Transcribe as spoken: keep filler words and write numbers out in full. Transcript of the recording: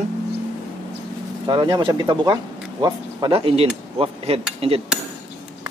Caranya macam kita buka valve pada engine, valve head engine.